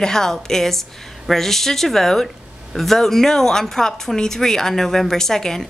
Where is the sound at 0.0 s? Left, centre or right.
Centre.